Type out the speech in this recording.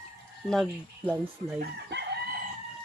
Nag-landslide.